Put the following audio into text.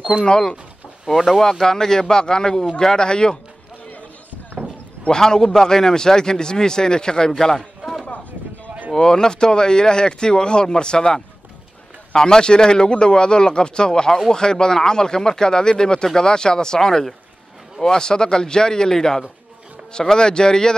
Ku nool oo dhawaaqa annaga iyo baaqa annaga uu gaadhahayo, waxaan ugu baaqaynaa masaajidkan dhismihiisa inay ka qayb galaan oo naftooda ay Ilaahay agtiiga wax u horumarsadaan. Acmaasha Ilaahay lagu dhowaado la qabto waxaa ugu khayr badan camalka markaad adi dhimato gadaashaada soconayo oo asadaqa aljaariya la yidhaahdo, shaqadaha jaariyada.